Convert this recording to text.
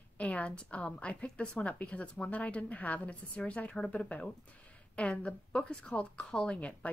And I picked this one up because it's one that I didn't have, and it's a series I'd heard a bit about. And the book is called Calling It by